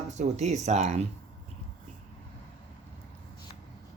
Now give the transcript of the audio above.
สูตรที่ 3